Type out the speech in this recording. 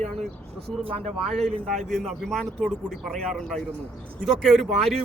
റസൂലുള്ളാഹിന്റെ വാഴയിലുണ്ടായത് എന്ന് അഭിമാനത്തോടു കൂടി പറയാറുണ്ടായിരുന്നു. ഇതൊക്കെ ഒരു ഭാര്യ.